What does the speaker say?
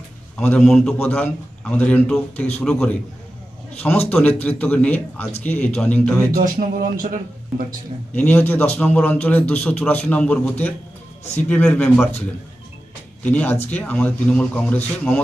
আমাদের মন্টু প্রধান, আমাদের এন্টু থেকে শুরু করে সমস্ত নেতৃত্বকে নিয়ে আজকে এই জয়নিংটা হয়েছে। 10 নম্বর অঞ্চলের মেম্বার ছিলেন। ইনি হচ্ছে 10 নম্বর অঞ্চলের 284 নম্বর বুথের সিপিএমের মেম্বার ছিলেন। তিনি আজকে আমাদের তৃণমূল কংগ্রেসের মমতা।